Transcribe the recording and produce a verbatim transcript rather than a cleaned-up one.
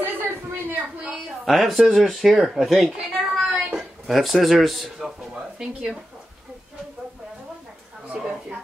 Scissors from in there, please. I have scissors here, I think. Okay, never mind. I have scissors. Thank you.